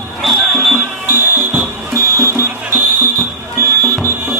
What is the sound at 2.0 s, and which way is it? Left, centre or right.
Music, right.